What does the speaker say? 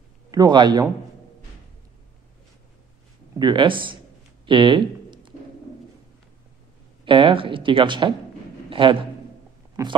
Le rayon de S est R est égal شحال؟ هذا.